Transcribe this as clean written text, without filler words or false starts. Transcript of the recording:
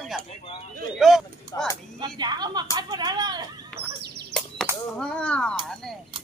Yo.